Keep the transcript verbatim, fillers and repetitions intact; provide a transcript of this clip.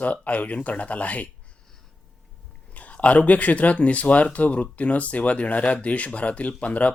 आयोजन करण्यात आलं आहे. आरोग्य क्षेत्रात निस्वार्थ वृत्तीनं सेवा देणाऱ्या देशभरातील पंधरा.